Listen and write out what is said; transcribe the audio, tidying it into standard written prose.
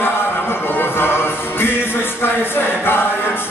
Арам пушӑ, кӱшыч кайыше кайык.